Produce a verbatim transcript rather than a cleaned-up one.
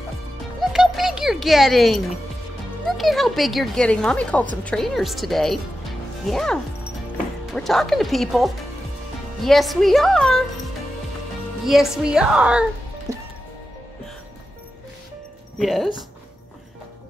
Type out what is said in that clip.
Look how big you're getting. Look at how big you're getting. Mommy called some trainers today. Yeah. We're talking to people. Yes, we are. Yes, we are. Yes.